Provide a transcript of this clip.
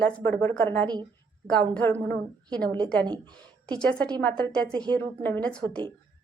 बडबड करणारी गावंढळ म्हणून हिणवले त्याने. तिच्यासाठी मात्र त्याचे हे रूप नवीनच होते.